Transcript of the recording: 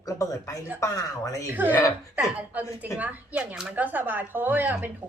ระเบิดไปหรือเปล่าอะไรอย่าง คือ เงี้ย แต่เอาจริงๆว่าอย่างเงี้ยมันก็สบายเพราะว่าเวลาเป็นทุก